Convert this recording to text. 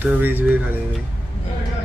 तो बीच में खड़े भाई।